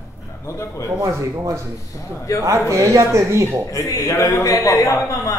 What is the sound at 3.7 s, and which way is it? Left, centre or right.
Speech, left.